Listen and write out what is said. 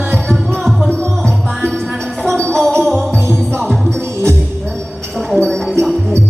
นะพ่อคนโง่ปานฉันส้มโอมีสองกลีบ ส้มโออะไรมีสองกลีบ